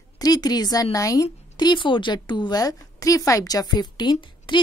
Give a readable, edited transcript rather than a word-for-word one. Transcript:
3 3 जा 9, 3 4 जा 12, 3 5 जा 15, 3।